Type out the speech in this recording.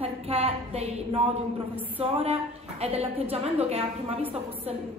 Perché dei no di un professore e dell'atteggiamento che a prima vista può